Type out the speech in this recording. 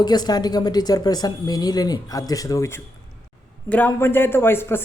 Standing committee chairperson mini Lenin അധ്യക്ഷത വഹിച്ചു. ഗ്രാമപഞ്ചായത്ത് വൈസ് പ്രസിഡന്റ്.